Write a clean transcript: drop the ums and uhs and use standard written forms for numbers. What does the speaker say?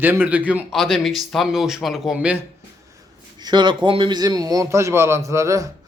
Demir döküm Ademix tam yoğuşmalı kombi. Şöyle kombimizin montaj bağlantıları.